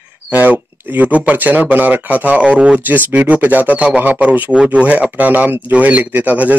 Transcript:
YouTube पर channel बना रखा था और वो जिस वीडियो पे जाता था वहां पर वो जो है अपना नाम जो है लिख देता था।